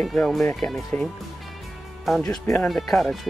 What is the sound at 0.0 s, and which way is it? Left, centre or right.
Speech, centre.